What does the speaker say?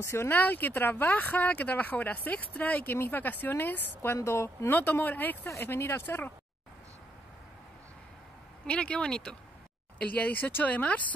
Funcional, que trabaja horas extra y que mis vacaciones, cuando no tomo horas extra, es venir al cerro. Mira qué bonito. El día 18 de marzo.